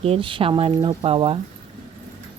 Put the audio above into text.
সামান্য পাওয়া।